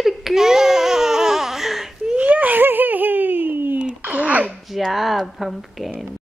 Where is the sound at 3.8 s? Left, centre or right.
Right.